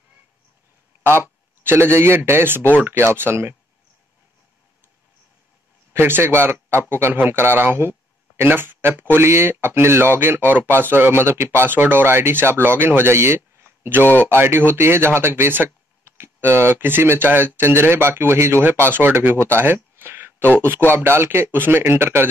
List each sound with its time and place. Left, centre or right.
1.0 s a man's voice: right
5.9 s speech: right